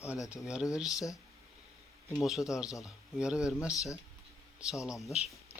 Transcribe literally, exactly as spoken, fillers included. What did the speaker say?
Aleti uyarı verirse bu MOSFET arızalı. Uyarı vermezse sağlamdır.